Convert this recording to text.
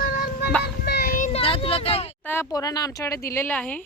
जा, तुला काय आता पोरांना आमच्याकडे दिलेलं आहे.